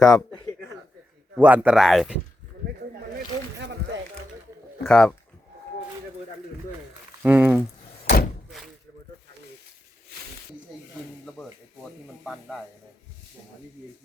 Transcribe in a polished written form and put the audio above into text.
ครับ ว่าอันตราย มันไม่คุ้ม มันไม่คุ้ม ถ้ามันแตกมันไม่คุ้ม ครับ มีระเบิดอันอื่นด้วย ระเบิดรถถังอีก ไอ้ยิงระเบิดไอ้ตัวที่มันปั้นได้ไหม